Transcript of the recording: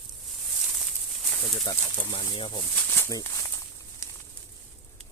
ก็จะตัดออกประมาณนี้ครับผมนี่